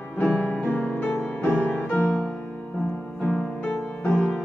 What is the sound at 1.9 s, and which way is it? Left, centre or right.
Music, centre.